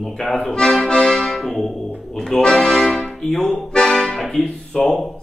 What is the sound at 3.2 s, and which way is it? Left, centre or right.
Music, centre.